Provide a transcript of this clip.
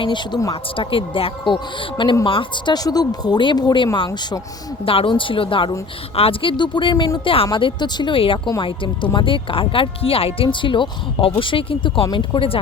শুধু মাছটাকে দেখো, মানে মাছটা শুধু ভরে ভরে মাংস, দারুণ ছিল, দারুণ। আজকের দুপুরের মেনুতে আমাদের তো ছিল এরকম আইটেম, তোমাদের কার কার কী আইটেম ছিল অবশ্যই কিন্তু কমেন্ট করে।